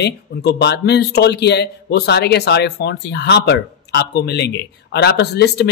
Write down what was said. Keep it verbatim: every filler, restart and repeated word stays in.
उनको बाद में इंस्टॉल किया है, वो सारे के सारे फॉन्ट्स यहाँ पर आपको मिलेंगे। और आप इस लिस्ट में।